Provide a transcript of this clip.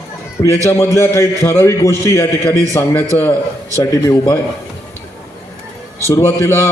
पण याच्यामधल्या काही ठराविक गोष्टी या ठिकाणी सांगण्यासाठी मी उभा आहे. सुरुवातीला.